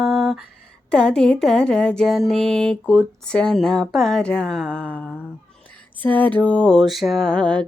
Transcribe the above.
తదితరజనే కుత్సనపరా సరోష.